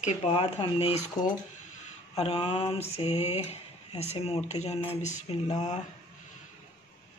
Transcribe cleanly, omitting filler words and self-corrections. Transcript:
के बाद हमने इसको आराम से ऐसे मोड़ते जाना है। बिस्मिल्लाह।